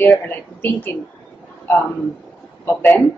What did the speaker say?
Or like thinking of them.